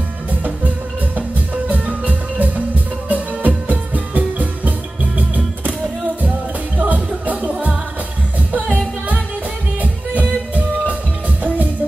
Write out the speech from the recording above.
รูปหล่อที่ก้อนก็ว่าเมื่อการในจะดินไป ใครจะ